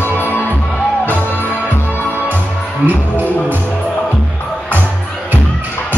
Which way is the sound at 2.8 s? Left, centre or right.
Right.